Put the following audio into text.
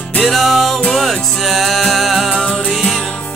It all works out, even.